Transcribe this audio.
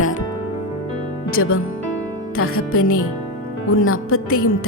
ஜெபம். தகப்பனே, உன் அப்பத்தையும்